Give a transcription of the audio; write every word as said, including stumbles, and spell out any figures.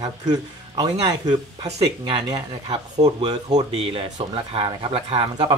ครับคือเอาง่ายๆคือพลาสติกงานเนี้ยนะครับโคตร work โคตรดีเลยสมราคานะครับราคามันก็ประ